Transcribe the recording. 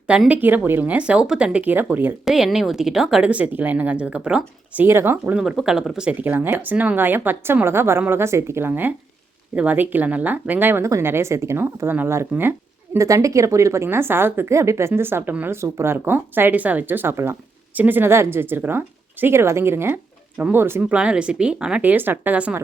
தண்டு கீரை பொரியலுங்க. சிவப்பு தண்டு கீரை பொரியல். எண்ணெய் ஊற்றிக்கிட்டோம். கடுகு சேர்த்திக்கலாம். எண்ணெய் காஞ்சதுக்கப்புறம் சீரகம், உளுந்து பருப்பு, கடலப்பருப்பு சேர்த்திக்கலாங்க. சின்ன வெங்காயம், பச்சை மிளகா, வரமிளகா சேர்த்திக்கலாங்க. இது வதக்கலாம் நல்லா. வெங்காயம் வந்து கொஞ்சம் நிறைய சேர்த்திக்கணும், அப்போ தான் நல்லா இருக்குங்க. இந்த தண்டு கீரை பொரியல் பார்த்திங்கன்னா சாதத்துக்கு அப்படியே பிசைஞ்சு சாப்பிட்டோம்னாலும் சூப்பராக இருக்கும். சைடிஷாக வச்சு சாப்பிட்லாம். சின்ன சின்னதாக அரிஞ்சு வச்சுருக்கிறோம். சீக்கிரம் வதங்கிருங்க. ரொம்ப ஒரு சிம்பிளான ரெசிபி, ஆனால் டேஸ்ட் அட்டகாசமாக இருக்கும்.